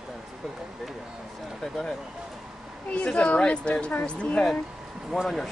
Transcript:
Okay, go ahead. This Here you go, isn't right, Mr. babe, because you had Tarsier. one on your.